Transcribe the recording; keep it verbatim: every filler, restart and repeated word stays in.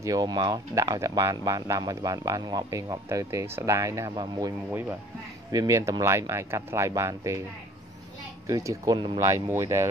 យកមកដាក់ឲ្យតែបានបានដាំឲ្យតែបានបានងាប់អីងាប់ទៅទេស្ដាយណាស់បាទមួយមួយបាទវាមានតម្លៃមិនអាចកាត់ថ្លៃបានទេគឺជាគុណតម្លៃមួយដែល។